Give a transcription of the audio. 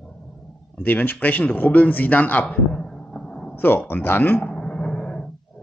Und dementsprechend rubbeln sie dann ab. So, und dann